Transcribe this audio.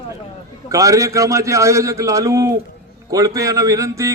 कार्यक्रमाचे आयोजक लालू कोळपे यांना विनंती.